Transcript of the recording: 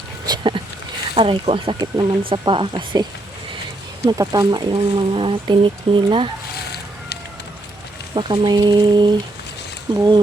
Aray ko, ang sakit naman sa paa kasi matatama yung mga tinik nila. Baka may bunga.